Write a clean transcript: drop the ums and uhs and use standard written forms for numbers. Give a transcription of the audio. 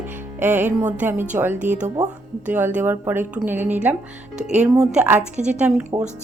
এর মধ্যে আমি জল দিয়ে দেবো। জল দেওয়ার পরে একটু নেড়ে নিলাম। তো এর মধ্যে আজকে যেটা আমি করছি।